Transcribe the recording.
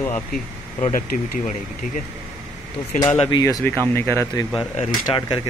आपकी प्रोडक्टिविटी बढ़ेगी, ठीक है। तो फिलहाल अभी USB काम नहीं कर रहा है, तो एक बार रिस्टार्ट करके।